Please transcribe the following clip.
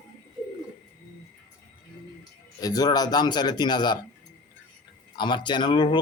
এই জোড়াটার দাম চাইলে 3000। আমার চ্যানেল।